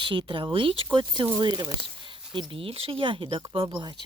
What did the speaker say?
Ще й травичку цю вирвеш, ти більше ягідок побачиш.